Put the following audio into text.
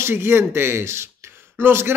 Siguientes. Los